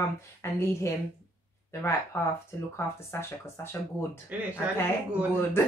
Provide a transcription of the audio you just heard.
And lead him the right path to look after Sasha, because Sasha good. Okay, good.